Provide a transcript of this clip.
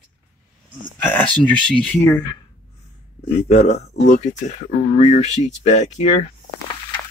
The passenger seat here. And you've got a look at the rear seats back here.